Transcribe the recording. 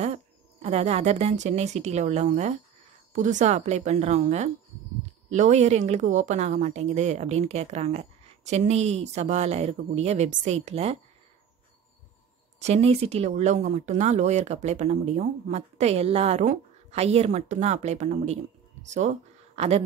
அதாவது other than Chennai சிட்டியில் உள்ளவங்க, புதுசாக அப்ளை பண்ணுறவங்க லோயர் எங்களுக்கு ஓப்பன் ஆக மாட்டேங்குது அப்படின்னு கேட்குறாங்க. சென்னை சபாவில் இருக்கக்கூடிய வெப்சைட்டில் சென்னை சிட்டியில் உள்ளவங்க மட்டும்தான் லோயருக்கு அப்ளை பண்ண முடியும். மற்ற எல்லாரும் ஹையர் மட்டும்தான் அப்ளை பண்ண முடியும். So other